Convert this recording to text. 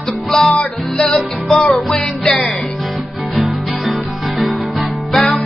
To Florida looking for a wing dang. Found